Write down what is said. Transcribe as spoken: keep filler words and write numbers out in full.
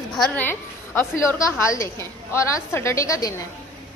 भर रहे हैं और फ्लोर का हाल देखें, और आज सैटरडे का दिन है।